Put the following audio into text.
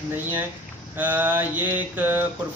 नहीं है। ये एक।